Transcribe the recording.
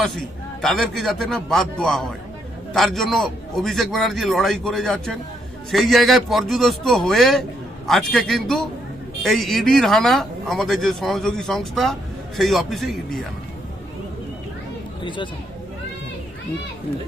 তাদেরকে যাতে না বাদ দেওয়া হয়, তার জন্য অভিষেক ব্যানার্জি লড়াই করে যাচ্ছেন। সেই জায়গায় পর্যুদস্ত হয়ে আজকে কিন্তু এই ইডির হানা, আমাদের যে সহযোগী সংস্থা সেই অফিসে ইডি হানা। কিছু আছে?